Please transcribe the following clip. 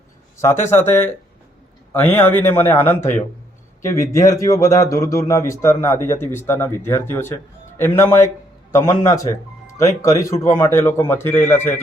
સાથે સાથે અહીં આવીને મને આનંદ થયો કે વિદ્યાર્થીઓ બધા દૂર દૂરના વિસ્તારના, આદિજાતિ વિસ્તારના વિદ્યાર્થીઓ છે. એમનામાં એક તમન્ના છે, કંઈક કરી છૂટવા માટે એ લોકો મથી રહેલા છે.